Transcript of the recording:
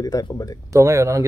Hindi tayo pabalik. So ngayon, anong